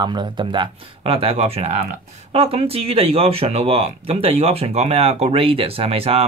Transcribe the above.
啦，得唔得啊？好啦，第一個 option 係啱啦。好啦，咁至於第二個 option 咯喎，咁第二個 option 講咩啊？個 radius 係咪三？